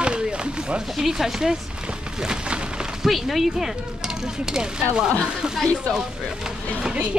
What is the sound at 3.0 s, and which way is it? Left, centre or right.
Speech, centre.